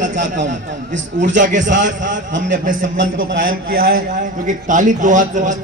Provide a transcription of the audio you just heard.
चाहता हूं इस ऊर्जा के साथ हमने अपने संबंध को कायम किया है, क्योंकि ताली दो हाथ से।